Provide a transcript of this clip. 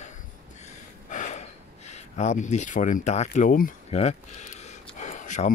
Abend nicht vor dem Tag loben. Gell? Schauen.